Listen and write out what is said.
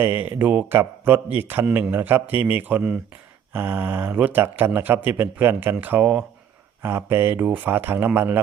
ดูกับรถอีกคันหนึ่งนะครับ ที่มีคน รู้จักกันนะครับ ที่เป็นเพื่อนกันเขา ไปดูฝาถังน้ำมันแล้ว